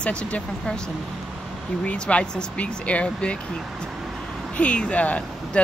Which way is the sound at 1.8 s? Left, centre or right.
Centre.